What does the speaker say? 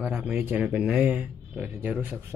अगर आप मेरे चैनल पर नए हैं तो इसे ज़रूर सब्सक्राइब।